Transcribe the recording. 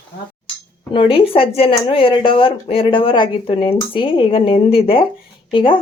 ನೋಡಿ, ಸಜ್ಜೆ ನಾನು 2 ಅವರ್ ಆಗಿತ್ತು ನೆನೆಸಿ, ಈಗ ನೆಂದಿದೆ. ಈಗ.